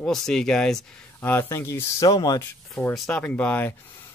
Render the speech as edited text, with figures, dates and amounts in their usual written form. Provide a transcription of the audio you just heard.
We'll see, guys. Thank you so much for stopping by.